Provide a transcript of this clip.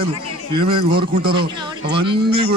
ఏమేమి కోరుకుంటారో అవన్నీ కూడా.